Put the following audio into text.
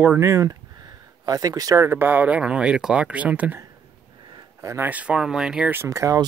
Forenoon. I think we started about, I don't know, 8 o'clock or something. A nice farmland here, some cows